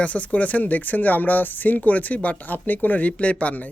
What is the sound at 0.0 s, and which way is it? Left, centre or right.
Speech, left.